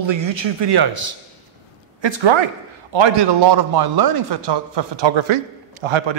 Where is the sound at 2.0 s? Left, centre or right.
Right.